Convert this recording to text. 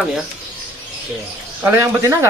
Ya. Oke. Kalau yang betina nggak?